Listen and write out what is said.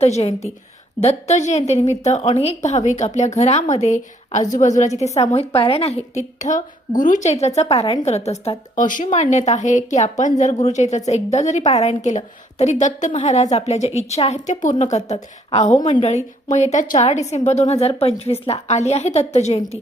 जयंती. दत्त जयंतीनिमित्त अनेक भाविक आपल्या घरामध्ये आजूबाजूला जिथे सामूहिक पारायण आहे तिथं गुरुचरित्राचं पारायण करत असतात. अशी मान्यता आहे की आपण जर गुरुचरित्राचं एकदा जरी पारायण केलं तरी दत्त महाराज आपल्या ज्या इच्छा आहेत त्या पूर्ण करतात. आहो मंडळी, मग येत्या 4 डिसेंबर 2025ला आली आहे दत्त जयंती.